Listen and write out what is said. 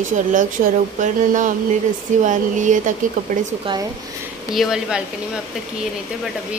लक्ष्य और ऊपर ना हमने रस्सी बांध ली है ताकि कपड़े सुखाए। ये वाली बालकनी में अब तक किए नहीं थे, बट अभी।